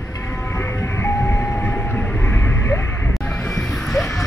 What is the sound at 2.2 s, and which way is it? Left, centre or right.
Vehicle, left.